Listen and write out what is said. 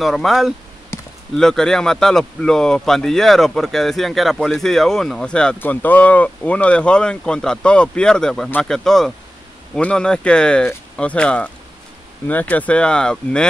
Normal, lo querían matar los pandilleros porque decían que era policía uno. O sea, con todo, uno de joven contra todo pierde, pues más que todo. Uno no es que, o sea, no es que sea negro.